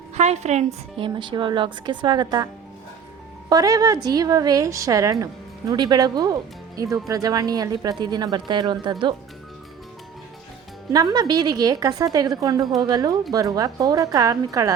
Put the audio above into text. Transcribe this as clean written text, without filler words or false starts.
Hi friends, ಹೇಮ ಶಿವ ವ್ಲಾಗ್ಸ್ಗೆ ಸ್ವಾಗತ. ಪೊರೆವ ಜೀವವೇ ಶರಣು ನುಡಿಬೆಳಗು, ಇದು ಪ್ರಜಾವಾಣಿಯಲ್ಲಿ ಪ್ರತಿದಿನ ಬರ್ತಾ ಇರುವಂಥದ್ದು. ನಮ್ಮ ಬೀದಿಗೆ ಕಸ ತೆಗೆದುಕೊಂಡು ಹೋಗಲು ಬರುವ ಪೌರ ಕಾರ್ಮಿಕಳ.